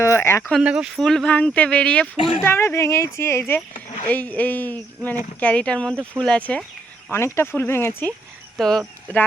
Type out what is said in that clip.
তো এখন দেখো ফুল ভাঙতে বেরিয়ে, ফুল তো আমরা ভেঙেইছি, এই যে এই এই মানে ক্যারিটার মধ্যে ফুল আছে, অনেকটা ফুল ভেঙেছি। তো।